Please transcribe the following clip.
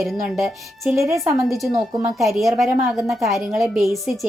വരുന്നുണ്ട്. ചിലരെ സംബന്ധിച്ച് നോക്കുമ്പോൾ കരിയർ പരമാകുന്ന കാര്യങ്ങളെ ബേസ്.